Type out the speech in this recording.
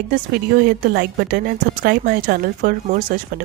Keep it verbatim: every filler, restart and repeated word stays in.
Like this video, hit the like button and subscribe my channel for more such wonderful.